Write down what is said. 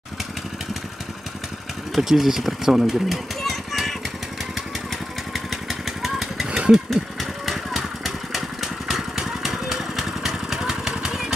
Такие здесь аттракционы в деревне.